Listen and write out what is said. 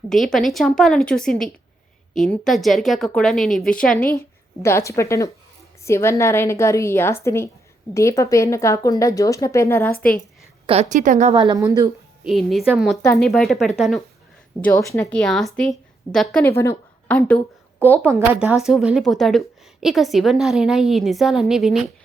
దీపని చంపాలని చూసింది. ఇంత జరిగాక కూడా నేను ఈ విషయాన్ని దాచిపెట్టను. శివనారాయణ గారు ఈ ఆస్తిని దీప పేరున కాకుండా జ్యోత్స్న పేరున రాస్తే ఖచ్చితంగా వాళ్ళ ముందు ఈ నిజం మొత్తాన్ని బయట పెడతాను. జ్యోత్స్నకి ఆస్తి దక్కనివ్వను అంటూ కోపంగా దాసు వెళ్ళిపోతాడు. ఇక శివనారాయణ ఈ నిజాలన్నీ విని.